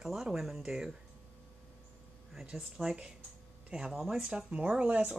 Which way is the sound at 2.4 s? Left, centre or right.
Centre.